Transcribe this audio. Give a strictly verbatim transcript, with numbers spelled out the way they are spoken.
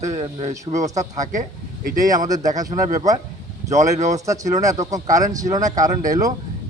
সুব্যবস্থা থাকে, এটাই আমাদের দেখাশোনার ব্যাপার। জলের ব্যবস্থা ছিল না এতক্ষণ, কারেন্ট ছিল না, কারেন্ট এলো।